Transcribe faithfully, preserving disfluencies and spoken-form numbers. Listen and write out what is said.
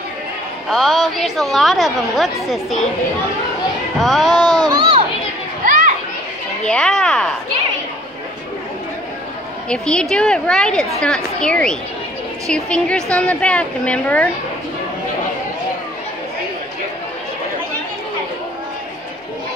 Oh, here's a lot of them. Look, Sissy. Oh. Yeah. Scary. If you do it right, it's not scary. Two fingers on the back, remember?